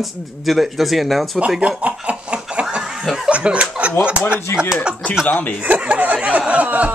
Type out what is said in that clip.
Does he announce what they get? What did you get? 2 zombies.